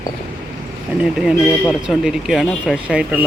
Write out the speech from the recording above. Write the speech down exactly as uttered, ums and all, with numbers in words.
എന്നിട്ട് ഞാനിത് പറിച്ചുകൊണ്ടിരിക്കുകയാണ്. ഫ്രഷായിട്ടുള്ള.